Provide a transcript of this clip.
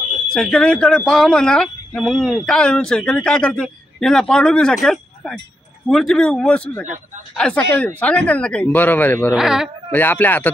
शेतकरीकडे पाहा म्हणा, मग काय शेतकरी काय करते, यांना पाडू बी शकत, वरती बी बसू शकत, असं काही सांगा त्यांना काही. बरोबर आहे, बरोबर आहे. म्हणजे आपल्या हातात.